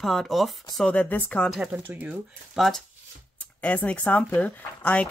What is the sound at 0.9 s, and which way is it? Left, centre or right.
Speech, left.